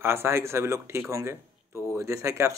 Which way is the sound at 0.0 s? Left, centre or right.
Right.